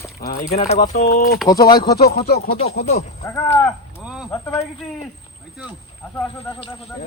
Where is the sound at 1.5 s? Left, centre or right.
Centre.